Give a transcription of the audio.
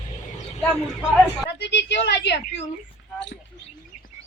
લે મૂર્ખા. સતુજી, કેવું લાગ્યું હેપી હોલી?